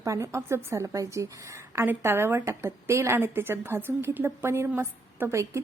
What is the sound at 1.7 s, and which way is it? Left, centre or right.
A woman's voice, right.